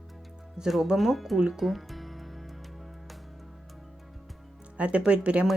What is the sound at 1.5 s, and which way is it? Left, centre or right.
Music, centre.